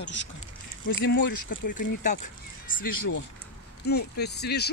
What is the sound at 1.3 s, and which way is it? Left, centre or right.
Speech, left.